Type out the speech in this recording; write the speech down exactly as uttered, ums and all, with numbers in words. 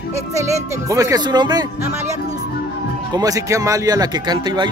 Excelente. ¿Cómo es que es su nombre? Amalia Cruz. ¿Cómo así que Amalia, la que canta y baila?